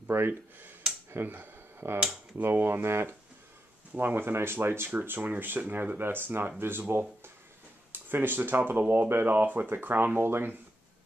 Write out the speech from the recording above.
Bright and low on that, along with a nice light skirt so when you're sitting there that's not visible. Finish the top of the wall bed off with the crown molding.